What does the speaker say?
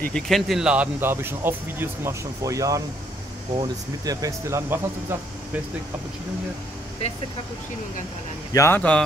Ihr kennt den Laden, da habe ich schon oft Videos gemacht, schon vor Jahren. Und ist mit der beste Laden. Was hast du gesagt? Beste Cappuccino hier? Beste Cappuccino in ganz Alanya. Ja, da.